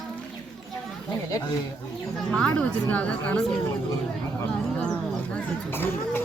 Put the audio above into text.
மாடு வச்சிருக்காங்க, கணக்கு.